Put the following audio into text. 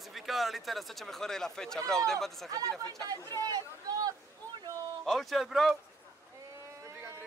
Clasificado a la lista de las 8 mejores de la fecha, bro. De Empates Argentina, fecha 1. 3, 2, 1. Oh shit, bro.